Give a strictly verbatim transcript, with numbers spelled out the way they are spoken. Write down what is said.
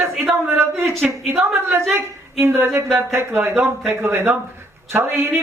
Kez idam verildiği için idam edilecek, indirecekler, tekrar idam, tekrar idam. Tarihini.